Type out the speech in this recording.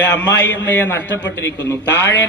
അമ്മായിയമ്മയെ നഷ്ടപ്പെട്ടിരിക്കുന്നു. താഴെ.